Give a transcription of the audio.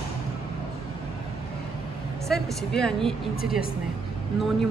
Сами по себе они интересные, но не